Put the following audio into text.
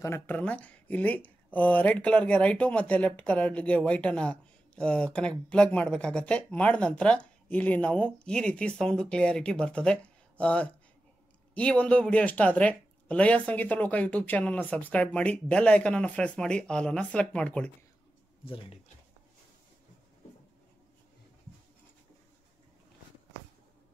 ಕನೆಕ್ಟರ್ನ ಇಲ್ಲಿ red ಕಲರ್ಗೆ right ಮತ್ತು left ಕಲರ್ಗೆ ವೈಟನ್ನು plug ಮಾಡಬೇಕಾಗತ್ತೆ. ಮಾಡಿದ ನಂತರ ಇಲ್ಲಿ ನಾವು ಈ ರೀತಿ ಸೌಂಡು ಕ್ಲಿಯಾರಿಟಿ ಬರ್ತದೆ. ಈ ಒಂದು ವಿಡಿಯೋ ಇಷ್ಟ ಆದರೆ ಲಯ ಸಂಗೀತ ಲೋಕ ಯೂಟ್ಯೂಬ್ ಚಾನಲ್ನ ಸಬ್ಸ್ಕ್ರೈಬ್ ಮಾಡಿ, ಬೆಲ್ ಐಕನನ್ನು ಪ್ರೆಸ್ ಮಾಡಿ, ಆಲನ್ನು ಸೆಲೆಕ್ಟ್ ಮಾಡ್ಕೊಳ್ಳಿ. ಜರ.